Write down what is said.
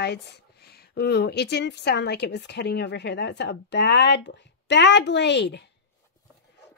Ooh, it didn't sound like it was cutting over here. That's a bad, bad blade.